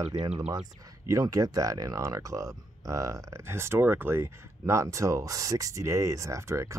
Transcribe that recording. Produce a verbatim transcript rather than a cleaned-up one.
At the end of the month. You don't get that in HonorClub. Uh, historically, not until sixty days after it comes.